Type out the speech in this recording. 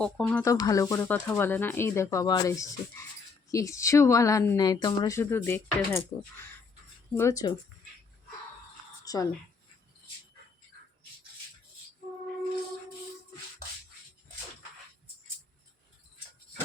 কখনো তো ভালো করে কথা বলে না। এই দেখো আবার এসছে, কিচ্ছু বলার নেই, তোমরা শুধু দেখতে থাকো, বুঝেছো? চলো।